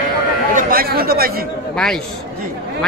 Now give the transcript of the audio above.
এটা 22 পর্যন্ত পাইছি। 22। জি।